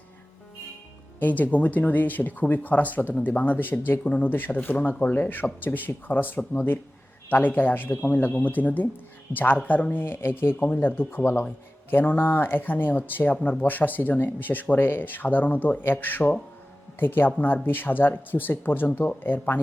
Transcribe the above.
এই যে গোমতী নদী, সেটি খুবই খরাস্রোত নদী। বাংলাদেশের যে কোনো নদীর সাথে তুলনা করলে সবচেয়ে বেশি খরাস্রোত নদীর তালিকায় আসবে কুমিল্লা গোমতী নদী, যার কারণে একে কুমিল্লার দুঃখ বলা হয়। কেননা এখানে হচ্ছে আপনার বর্ষার সিজনে বিশেষ করে সাধারণত 100 থেকে আপনার 20,000 কিউসেক পর্যন্ত এর পানি।